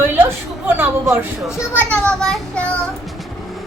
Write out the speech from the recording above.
রইল শুভ নববর্ষ। শুভ নববর্ষ।